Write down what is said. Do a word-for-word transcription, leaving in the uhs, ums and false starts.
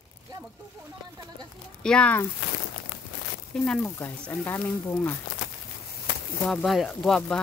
Yeah, magtubo naman talaga sila. Yeah. Tingnan mo guys, ang daming bunga. Guava, guava.